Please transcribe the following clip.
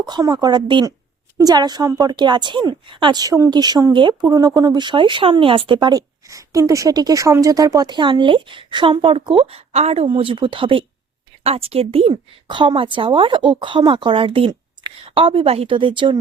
ক্ষমা করার দিন। যারা সম্পর্কে আছেন, আজ সঙ্গীর সঙ্গে পুরনো কোনো বিষয় সামনে আসতে পারে, কিন্তু সেটিকে সমঝোতার পথে আনলে সম্পর্ক আরও মজবুত হবে। আজকের দিন ক্ষমা চাওয়ার ও ক্ষমা করার দিন। অবিবাহিতদের জন্য।